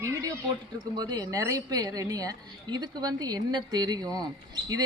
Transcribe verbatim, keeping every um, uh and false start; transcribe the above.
Video போட்டுட்டு இருக்கும்போது நிறைய பேர் என்னைய இதுக்கு வந்து என்ன தெரியும், இது.